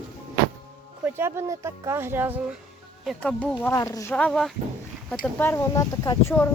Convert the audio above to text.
Хоча б не така грязна, яка була ржава, а тепер вона така чорна.